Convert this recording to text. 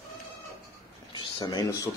سامعين الصوت؟